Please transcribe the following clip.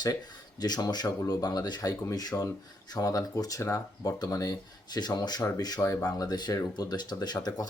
যে সমস্যাগুলো বাংলাদেশ হাইকমিশন সমাধান করছে না বর্তমানে, সে সমস্যার বিষয়ে বাংলাদেশের উপদেষ্টাদের সাথে কথা।